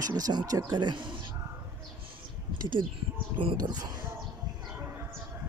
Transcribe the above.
Check करें, ठीक है, दोनों तरफ।